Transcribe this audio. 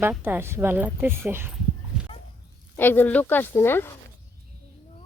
বাতাস ভালো লাগতেছে। একজন লোক আসছে না?